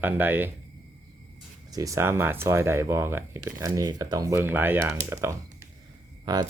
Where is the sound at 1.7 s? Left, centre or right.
Centre.